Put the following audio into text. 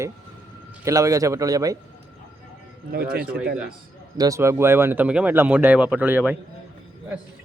કેટલા વાગ્યા છે પટોળિયાભાઈ? 9:46. 10 વાગવા આવ્યા ને તમે કેમ એટલા મોડા આવ્યા પટોળિયાભાઈ?